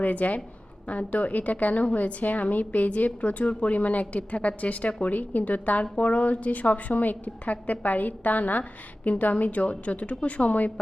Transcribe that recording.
যায়। তো এটা কেন হয়েছে, আমি পেজে প্রচুর পরিমাণে অ্যাক্টিভ থাকার চেষ্টা করি, কিন্তু তারপরও যে সবসময় অ্যাক্টিভ থাকতে পারি তা না। কিন্তু আমি যতটুকু সময়